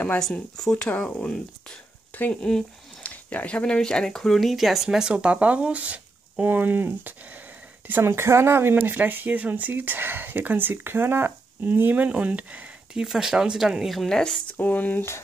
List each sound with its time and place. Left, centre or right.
0.6 s speech: centre
2.1 s speech: left; by 7.2 s right
8.0 s speech: right
13.0 s speech: centre
14.0 s speech: centre
14.5 s speech: left